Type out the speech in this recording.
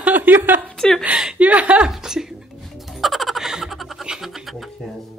You have to. You have to. I can't.